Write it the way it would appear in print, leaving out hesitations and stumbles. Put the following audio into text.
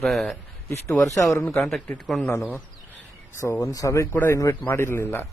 ಇಷ್ಟು ವರ್ಷ ಅವರನ್ನು ಕಾಂಟ್ಯಾಕ್ಟ್ ಇಟ್ಕೊಂಡು ನಾನು ಸೊ ಒಂದು ಸಭೆಗೆ ಕೂಡ ಇನ್ವೈಟ್ ಮಾಡಿರಲಿಲ್ಲ.